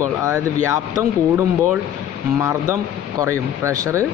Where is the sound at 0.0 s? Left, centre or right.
Centre.